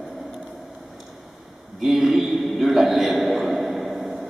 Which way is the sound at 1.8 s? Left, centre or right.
Centre.